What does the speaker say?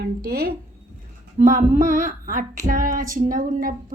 అంటే మా అమ్మ అట్లా చిన్నగా ఉన్నప్పుడు.